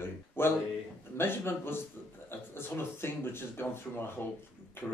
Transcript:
Well, measurement was a sort of thing which has gone through my whole career.